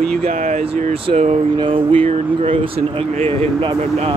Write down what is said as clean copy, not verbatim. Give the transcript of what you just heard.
You guys, you're so, you know, weird and gross and ugly and blah, blah, blah.